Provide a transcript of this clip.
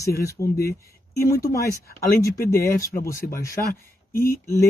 Responder e muito mais, além de PDFs para você baixar e ler.